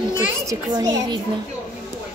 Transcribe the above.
Тут стекло не видно.